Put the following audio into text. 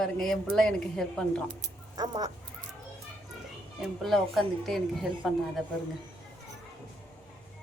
பாருங்க, என் பிள்ளை எனக்கு ஹெல்ப் பண்ணுறான். ஆமாம். என் பிள்ளை உட்காந்துக்கிட்டு எனக்கு ஹெல்ப் பண்ணுறான். அதை பாருங்க.